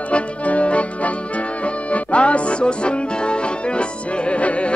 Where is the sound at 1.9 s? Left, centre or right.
Left.